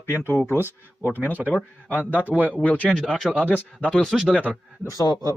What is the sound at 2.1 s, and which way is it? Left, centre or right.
Speech, right.